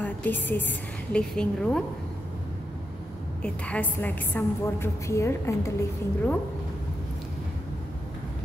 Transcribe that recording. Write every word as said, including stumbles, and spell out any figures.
Uh, this is living room. It has like some wardrobe here in the living room.